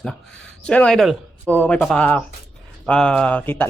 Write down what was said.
No? So yan mga idol. So may kita.